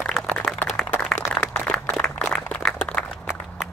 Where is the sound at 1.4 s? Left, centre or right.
Centre.